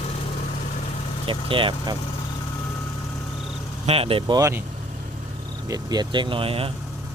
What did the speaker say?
แคบๆครับ มาได้บ่นี่ เบียดเบียดจักหน่อยอะ